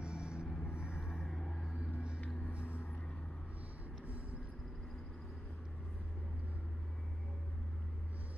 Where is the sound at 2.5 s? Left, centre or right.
Left.